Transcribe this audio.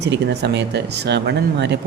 ഇരിക്കുന്ന സമയത്ത് ശ്രവണന്മാരെ.